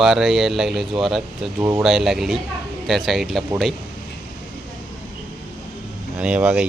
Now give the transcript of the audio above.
वारं यायला लागले जोरात, धूळ उडायला लागली त्या साईडला पुढे. आणि हे बघा.